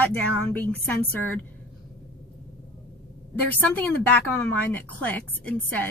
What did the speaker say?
Down, being censored, there's something in the back of my mind that clicks and says,